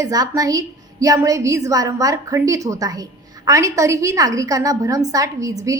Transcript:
जात नाहीत. यामुळे वीज वारंवार खंडित होत आहे आणि तरीही नागरिकांना भरमसाठ वीज बिल.